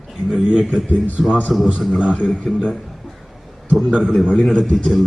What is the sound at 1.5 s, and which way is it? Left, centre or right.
Speech, centre.